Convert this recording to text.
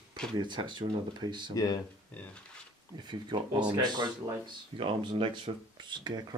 Probably attached to another piece somewhere. Yeah. Yeah. If you've got Or arms, Scarecrow's legs. You've got arms and legs for Scarecrow.